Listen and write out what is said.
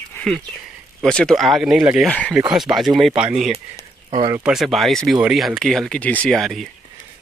वैसे तो आग नहीं लगेगा because बाजू में ही पानी है और ऊपर से बारिश भी हो रही है, हल्की हल्की झींसी आ रही है।